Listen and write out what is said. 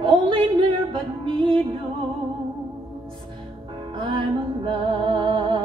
Only near but me knows I'm alive.